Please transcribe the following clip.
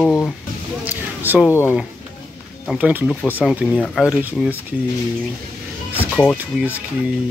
So I'm trying to look for something here. Irish whiskey, Scotch whiskey.